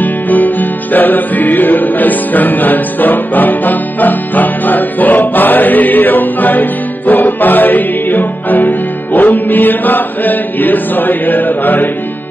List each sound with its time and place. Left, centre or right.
0.0 s music: left